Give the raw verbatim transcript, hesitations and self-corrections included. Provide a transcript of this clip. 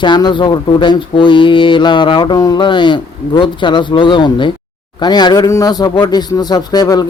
Channels ఒక two times పోయి ఇలా రావడం వల్ల గ్రోత్ చాలా స్లోగా ఉంది. కానీ అడుగడుగునా సపోర్ట్ ఇస్తున్న సబ్స్క్రైబర్లకి.